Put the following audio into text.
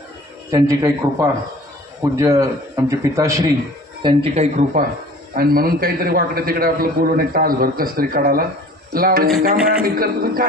त्यांची काही कृपा, पूज्य आमचे पिताश्री त्यांची काही कृपा, आणि म्हणून काहीतरी वाकडं तिकडे आपलं बोलून एक तासभर कसं तरी कडाला लावायचं काम आम्ही करतो. काय?